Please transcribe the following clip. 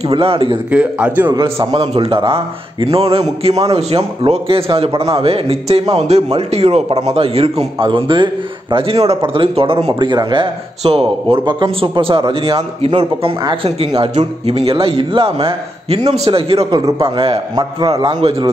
Villain நடிக்கிறதுக்கு அர்ஜுன் அவர்கள் சம்மதம் சொல்லிட்டாராம். இன்னொன்று முக்கியமான விஷயம், லோகேஷ் கனகராஜ் படம்னாவே நிச்சயமாக வந்து மல்டி ஹீரோ படமாக தான் இருக்கும். அது வந்து ரஜினியோட படத்துலையும் தொடரும் அப்படிங்கிறாங்க. ஸோ ஒரு பக்கம் சூப்பர் ஸ்டார் ரஜினிகாந்த், இன்னொரு பக்கம் ஆக்ஷன் கிங் அர்ஜுன், இவங்க எல்லாம் இல்லாமல் இன்னும் சில ஹீரோக்கள் இருப்பாங்க மற்ற லாங்குவேஜில்.